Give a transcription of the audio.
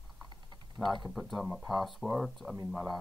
Now I can put down my password, I mean my